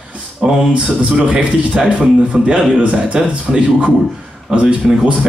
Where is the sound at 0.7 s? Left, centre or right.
Right.